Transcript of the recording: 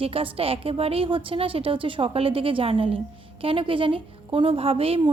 যে কাজটা একেবারেই হচ্ছে না সেটা হচ্ছে সকালের দিকে জার্নালিং। কেন কে জানি কোনোভাবেই।